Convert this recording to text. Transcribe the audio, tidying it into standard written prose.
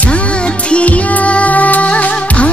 साथिया।